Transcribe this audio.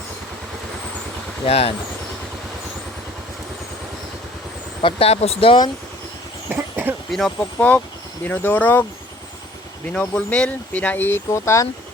Yan. Pagtapos doon, pinopokpok, dinudurog, binubulmil, pinaiikutan.